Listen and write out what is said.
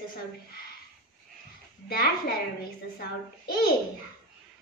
The sound. That letter makes the sound A.